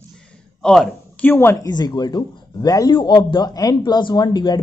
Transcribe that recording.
Or Q1 is equal to value of the n plus 1 divide.